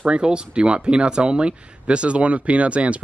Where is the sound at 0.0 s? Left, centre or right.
Right.